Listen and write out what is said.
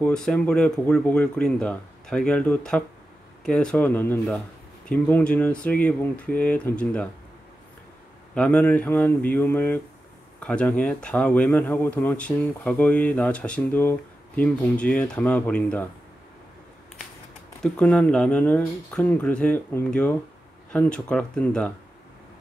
센 불에 보글보글 끓인다. 달걀도 탁 깨서 넣는다. 빈 봉지는 쓰레기 봉투에 던진다. 라면을 향한 미움을 가장해 다 외면하고 도망친 과거의 나 자신도 빈 봉지에 담아버린다. 뜨끈한 라면을 큰 그릇에 옮겨 한 젓가락 뜬다.